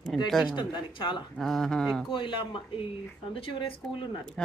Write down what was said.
గడ్డి ఇష్టం దానికి చాలా ఎక్కువ. ఇలా ఈ సందు చివరే స్కూల్ ఉన్నది.